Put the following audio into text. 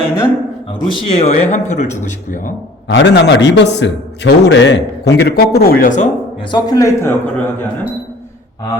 I는 루시에어에 한 표를 주고 싶고요. R은 아마 reverse, 겨울에 공기를 거꾸로 올려서 서큘레이터 역할을 하게 하는.